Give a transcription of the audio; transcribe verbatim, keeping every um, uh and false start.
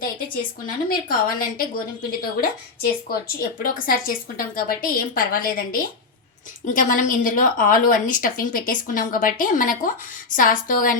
అయితే చేసుకున్నాను. మీరు కావాలంటే గోధుమ పిండితో కూడా చేసుకోవచ్చు. ఎప్పుడో ఒకసారి చేసుకుంటాం కాబట్టి ఏం పర్వాలేదండి. ఇంకా మనం ఇందులో ఆలు అన్ని స్టఫింగ్ పెట్టేసుకున్నాం కాబట్టి మనకు సాస్తో కానీ.